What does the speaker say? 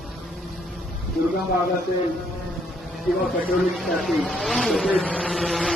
दुर्गम भाग असेल किंवा पेट्रोलिंगसाठी तसेच.